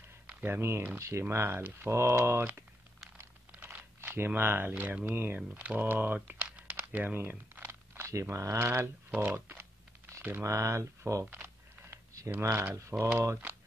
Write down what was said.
يمين شمال فوق شمال يمين فوق يمين شمال فوق شمال فوق شمال فوق.